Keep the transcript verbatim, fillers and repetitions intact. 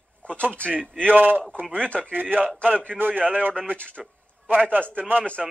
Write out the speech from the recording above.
Kutubtii iyo kombyuutarkii iyo qalabkii noo yaalay oo dhan ma jirto. Waxay taasi tilmaamaysaa.